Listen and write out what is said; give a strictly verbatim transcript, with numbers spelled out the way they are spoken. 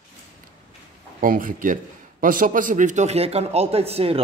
Omgekeerd. Pas op asseblief tog, jy kan altyd sê.